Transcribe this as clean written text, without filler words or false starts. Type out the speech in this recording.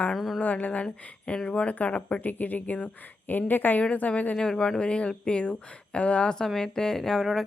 കാണുന്നുള്ളത് നല്ലതാണ്. ഞാൻ ഒരുപാട് കടപ്പെട്ടിരിക്കുന്നു. എന്റെ കൈവിടുന്ന സമയത്ത് തന്നെ ഒരുപാട് പേര് ഹെൽപ്പ് ചെയ്തു. അത് ആ സമയത്ത് അവരോടൊക്കെ.